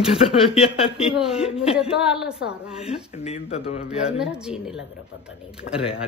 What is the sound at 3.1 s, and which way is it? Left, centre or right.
Speech, left.